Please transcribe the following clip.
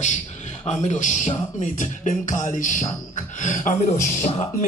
And mi just sharpen it. Dem call it shank. And mi just sharpen